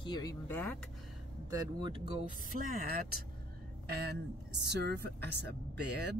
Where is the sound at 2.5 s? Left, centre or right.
Right.